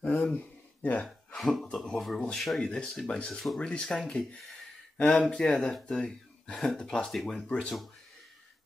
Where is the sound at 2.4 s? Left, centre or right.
Centre.